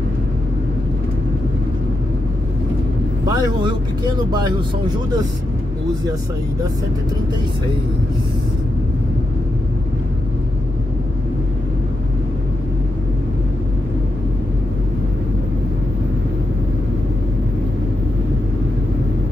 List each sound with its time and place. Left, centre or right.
3.3 s speech: centre